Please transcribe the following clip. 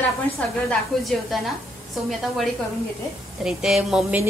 तर आपण सगळं दाखवू जेवताना. सो मी आता वडी करून घेते. तर इथे मम्मीने.